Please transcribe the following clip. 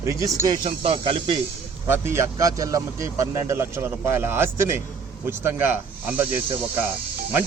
రిజిస్ట్రేషన్తో కలిపి ప్రతి అక్కా చెల్లెమ్మకి 12 లక్షల రూపాయల ఆస్తిని ఉచితంగా అందజేసే ఒక మంచి.